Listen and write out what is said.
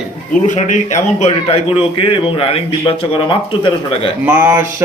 Blue শার্টিং এমন quality টাই করে ওকে এবং রানিং ডিম বাচ্চা করা মাত্র 1300 টাকায়। মাশাআল্লাহ।